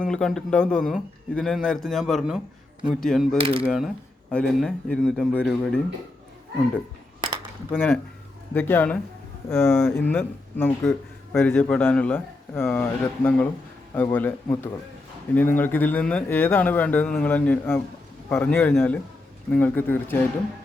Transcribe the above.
നിങ്ങൾ കണ്ടിട്ടുണ്ടാവും തോന്നുന്നു. ഇതിന് നേരത്തെ ഞാൻ പറഞ്ഞു 180 രൂപയാണ്. അതിൽ തന്നെ 250 രൂപയുടെയും ഉണ്ട്. അപ്പോൾ ഇങ്ങനെ ഇതൊക്കെയാണ് ഇന്ന് നമുക്ക് പരിചയപ്പെടാനുള്ള രത്നങ്ങളും അതുപോലെ മുത്തുകളും. ഇനി നിങ്ങൾക്കിതിൽ നിന്ന് ഏതാണ് വേണ്ടതെന്ന് നിങ്ങൾ പറഞ്ഞു കഴിഞ്ഞാൽ നിങ്ങൾക്ക് തീർച്ചയായിട്ടും.